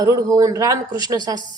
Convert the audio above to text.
रूढ होऊन रामकृष्ण.